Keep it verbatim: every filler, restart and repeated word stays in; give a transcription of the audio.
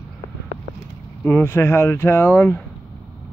You wanna say hi to Talon?